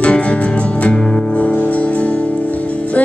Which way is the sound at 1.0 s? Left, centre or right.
Centre.